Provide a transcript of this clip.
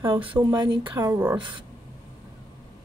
Have so many covers.